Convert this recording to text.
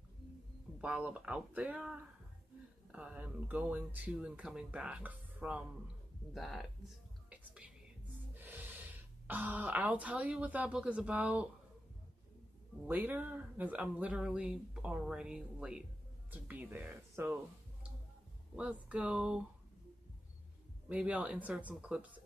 While I'm out there and going to and coming back from that experience. I'll tell you what that book is about later, because I'm literally already late to be there. So let's go. Maybe I'll insert some clips.